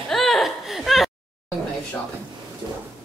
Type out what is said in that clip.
Knife shopping.